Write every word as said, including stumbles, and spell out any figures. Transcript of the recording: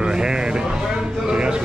Ahead. So yes.